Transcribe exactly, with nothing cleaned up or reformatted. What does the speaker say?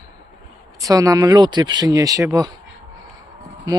Co nam luty przyniesie, bo